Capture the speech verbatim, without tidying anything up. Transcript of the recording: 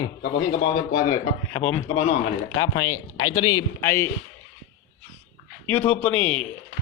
กระบอกเฮงกระบอกเป็นกวนเลยครับ ครับผม กระบอกน้องกันนี่แหละ ครับให้ไอ้ตัวนี้ไอ้ YouTube ตัวนี้